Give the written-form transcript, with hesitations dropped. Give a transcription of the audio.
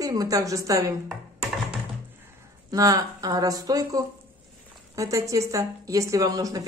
Теперь мы также ставим на расстойку это тесто. Если вам нужно